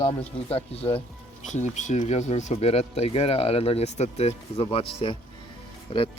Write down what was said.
Zamysł był taki, że przywiozłem sobie Red Tigera, ale no niestety, zobaczcie, Red